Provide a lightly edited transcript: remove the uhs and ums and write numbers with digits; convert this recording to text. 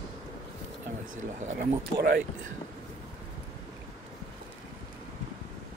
A ver si los agarramos por ahí.